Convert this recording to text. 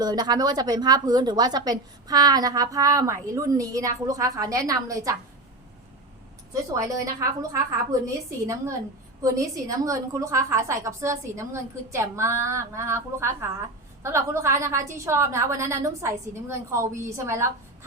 เลยนะคะ ไม่ว่าจะเป็นผ้าพื้นหรือว่าจะเป็นผ้านะคะ ผ้าไหมรุ่นนี้นะคุณลูกค้าขาแนะนำเลยจ้ะ สวยๆเลยนะคะ คุณลูกค้าขาผืนนี้สีน้ำเงินผืนนี้สีน้ำเงิน คุณลูกค้าขาใส่กับเสื้อสีน้ำเงินคือแจ่มมากนะคะ คุณลูกค้าขาสำหรับคุณลูกค้านะคะที่ชอบนะวันนั้นนะนุ่มใส่สีน้ำเงินคอวีใช่ไหมแล้ว